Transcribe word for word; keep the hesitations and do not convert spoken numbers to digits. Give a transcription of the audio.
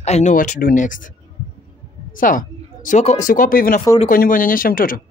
I know what to do next. Sawa? Si wako si uko hapo hivi, unafaa urudi kwa nyumba unyonyeshe mtoto?